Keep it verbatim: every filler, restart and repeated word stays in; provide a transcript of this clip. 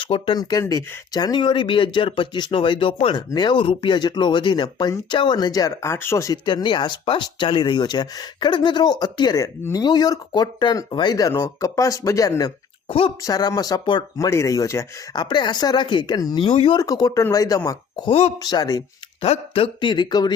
Cotton candy જાન્યુઆરી બે હજાર પચીસનો વાયદો પણ નેવું રૂપિયા જેટલો વધીને પંચાવન હજાર આઠસો સિત્તેરની આસપાસ ચાલી રહ્યો છે. ખેડૂત મિત્રો, અત્યારે New York cotton વાયદાનો કપાસ બજારને ખૂબ સારામાં સપોર્ટ મળી રહ્યો છે. આપણે આશા રાખીએ કે New York cotton વાયદામાં ખૂબ સારી ધક ધકતી રિકવરી.